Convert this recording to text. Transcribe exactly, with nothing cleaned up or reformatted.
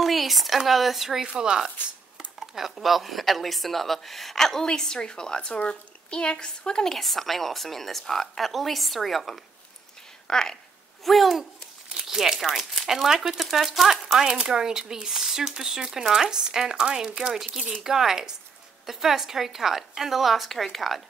Least another three full arts. Uh, well, at least another. At least three full arts, or E X. We're gonna get something awesome in this part. At least three of them. Alright, we'll get going. And like with the first part, I am going to be super, super nice, and I am going to give you guys the first code card and the last code card.